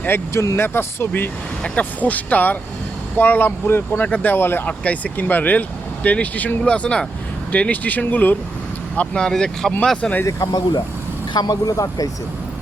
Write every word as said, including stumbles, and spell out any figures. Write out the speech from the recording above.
একজন নেতার ছবি, একটা পোস্টার কুয়ালালামপুরের কোনো একটা দেওয়ালে আটকাইছে, কিংবা রেল ট্রেন স্টেশনগুলো আছে না, ট্রেন স্টেশনগুলোর আপনার এই যে খাম্মা আছে না, এই যে খাম্মাগুলো, খাম্মাগুলোতে আটকাইছে।